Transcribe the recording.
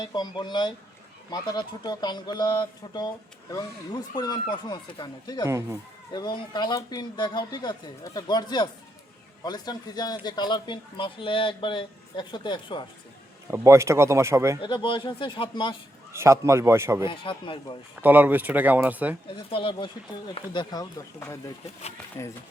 কম্বল নাই, মাথাটা ছোট, কানগোলা ছোট এবং হিউজ পরিমাণ পশম আছে কানে, ঠিক আছে? এবং কালার প্রিন্ট দেখাও, ঠিক আছে? একটা গর্জিয়াস হলস্টাইন ফ্রিজিয়ানের যে কালার প্রিন্ট মাসলে একবারে 100-তে 100 আসছে। বয়সটা কত মাস হবে? এটা বয়স আছে 7 মাস। 7 মাস বয়স হবে। হ্যাঁ, 7 মাস বয়স। তলার বৈশিষ্ট্যটা কেমন আছে? এই যে তলার বয়স একটু একটু দেখাও দর্শক ভাইদেরকে, এই যে।